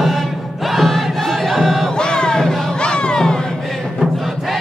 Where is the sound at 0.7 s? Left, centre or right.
Centre.